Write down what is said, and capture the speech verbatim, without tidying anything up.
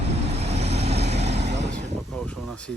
Зараз я покажу, що у нас є.